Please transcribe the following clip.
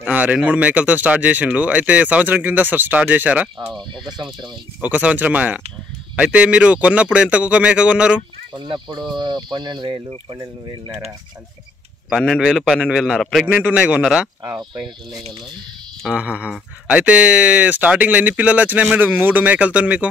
రెండు మూడు మేకలతో స్టార్ట్ చేసిండ్రు. అయితే సంవత్సరం కింద స్టార్ట్ చేశారా? ఒక సంవత్సరం అయింది. ఒక సంవత్సరమా? అయితే మీరు కొన్నప్పుడు ఎంత ఒక మేక కొన్నారు? కొన్నప్పుడు 12,000, 12,500 అంతే. 12,000, 12,500. ప్రెగ్నెంట్ ఉన్నాయి కొన్నారా? ప్రెగ్నెంట్ ఉన్నాయి కొన్నాం. ఆహాహా. అయితే స్టార్టింగ్లో ఎన్ని పిల్లలు వచ్చినాయి మీరు మూడు మేకలతో మీకు?